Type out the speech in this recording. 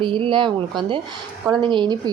இல்லை உங்களுக்கு வந்து குழந்தைங்க இனிப்பு.